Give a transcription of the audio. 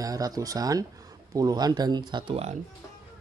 Ratusan, puluhan, dan satuan.